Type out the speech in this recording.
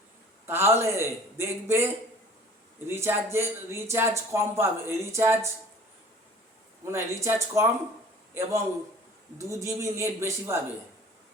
তাহলে দেখবে রিচার্জ কম পাবে, রিচার্জ মানে রিচার্জ কম এবং 2 জিবি নেট বেশি পাবে।